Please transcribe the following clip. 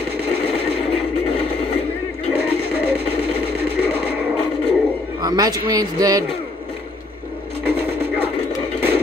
Alright, Magic Man's dead.